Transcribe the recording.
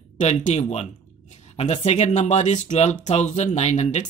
21 and the second number is 12,900.